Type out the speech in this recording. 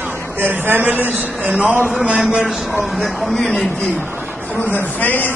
Their families, and all the members of the community through the faith.